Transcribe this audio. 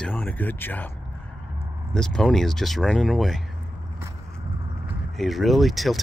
Doing a good job. This pony is just running away. He's really tilting.